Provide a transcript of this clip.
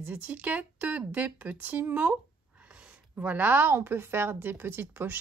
Des étiquettes, des petits mots. Voilà, on peut faire des petites pochettes.